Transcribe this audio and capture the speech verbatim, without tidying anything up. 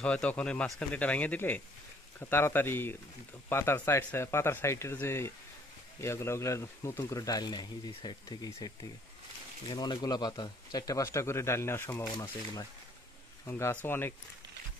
হয় তখন ওই মাঝখানটা এটা ভেঙে দিলে তাড়াতাড়ি পাতার সাইড পাতার সাইডের যে ইয়াগুলো ওগুলো নতুন করে ডাল নেয়। এই যে সাইড থেকে এই সাইড থেকে এখানে অনেকগুলো পাতা, চারটা পাঁচটা করে ডাল নেওয়ার সম্ভাবনা আছে এগুলা। গাছও অনেক।